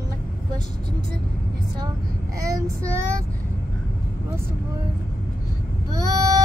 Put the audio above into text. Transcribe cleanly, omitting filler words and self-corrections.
Questions, I saw answers. What's the word?